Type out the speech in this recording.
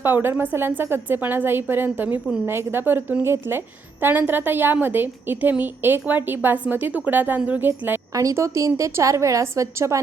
Powder मसाल्यांचा कच्चेपणा जाईपर्यंत मी पुन्हा एकदा परतून घेतलंय. त्यानंतर आता यामध्ये इथे मी 1 वाटी बासमती तुकडा तांदूळ घेतलाय आणि तो 3 ते 4 वेळा स्वच्छ.